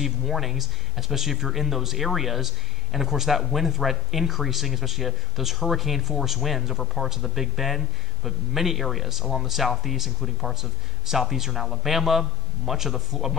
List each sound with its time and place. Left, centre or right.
0.0 s a man's voice: centre